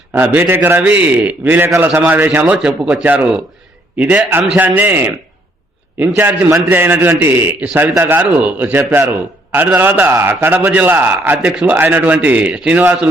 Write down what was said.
BTech Ravi విలేకరుల సమావేశంలో చెప్పుకొచ్చారు. ఇదే అంశాన్ని ఇన్ఛార్జి మంత్రి అయినటువంటి సవిత గారు చెప్పారు. అటు తర్వాత కడప జిల్లా అధ్యక్షులు అయినటువంటి శ్రీనివాసులు.